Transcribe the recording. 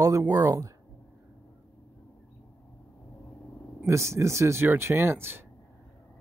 All the world. This is your chance.